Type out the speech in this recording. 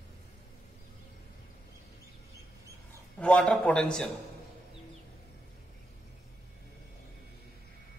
Water potential.